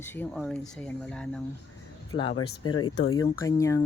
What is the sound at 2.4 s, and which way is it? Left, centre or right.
Speech, centre.